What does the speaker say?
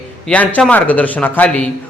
यांच्या मार्गदर्शनाखाली.